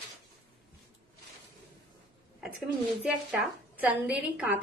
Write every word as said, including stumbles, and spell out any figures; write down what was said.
আজকে আমি নিজে একটা চান্দেরি কাঁথা।